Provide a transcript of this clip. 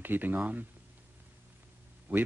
Keeping on? We